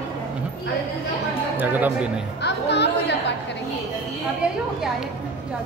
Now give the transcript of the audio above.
एकदम भी नहीं। आप कहाँ पूजा पाठ करेंगे? अब यही हो गया, एक।